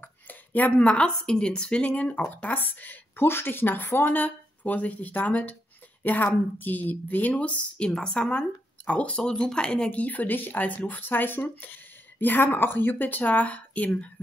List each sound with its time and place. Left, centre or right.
0.0 s a woman's voice: left